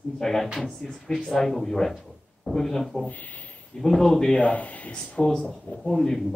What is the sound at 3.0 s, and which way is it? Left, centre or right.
Speech, left.